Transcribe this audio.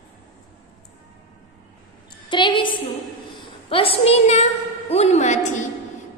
23મું, pashmina ઊનમાંથી.